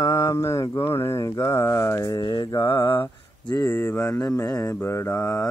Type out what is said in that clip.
गुण गाएगा, जीवन में बड़ा।